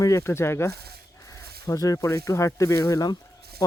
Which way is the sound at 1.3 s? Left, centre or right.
Left.